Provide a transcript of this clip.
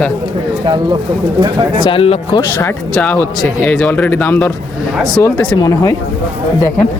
4,60,000 চা হচ্ছে। এই যে অলরেডি দাম দর চলতেছে মনে হয়, দেখেন।